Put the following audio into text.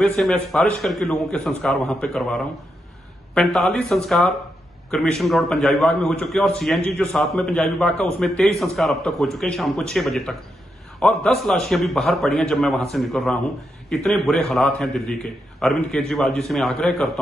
से मैं सिफारिश करके लोगों के संस्कार वहां पे करवा रहा हूं। 45 संस्कार क्रिमेशन ग्राउंड पंजाबी बाग में हो चुके हैं और सीएनजी जो साथ में पंजाबी बाग का उसमें 23 संस्कार अब तक हो चुके हैं शाम को 6 बजे तक, और 10 लाशें अभी बाहर पड़ी हैं जब मैं वहां से निकल रहा हूं। इतने बुरे हालात हैं दिल्ली के। अरविंद केजरीवाल जी से मैं आग्रह करता हूं।